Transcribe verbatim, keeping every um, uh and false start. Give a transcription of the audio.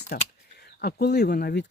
Так. А коли вона від.